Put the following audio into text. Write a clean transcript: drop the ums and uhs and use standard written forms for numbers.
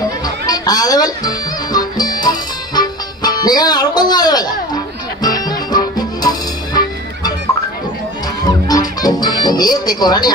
އާދެބަލަ. ނިކަން އަޅުކޮށް އާދެބަލަ. ކީއް ތި ކުރަނީ؟